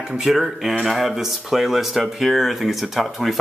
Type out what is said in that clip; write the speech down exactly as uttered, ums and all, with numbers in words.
Computer, and I have this playlist up here. I think it's the top twenty-five.